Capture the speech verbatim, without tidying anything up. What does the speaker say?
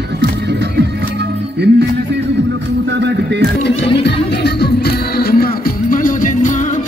ఎన్నెల సెరువుల పూతబడితే కొమ్మ కొమ్మలో జన్మ.